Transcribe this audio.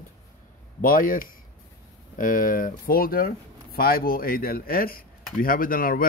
Bias folder 508LS. We have it on our website.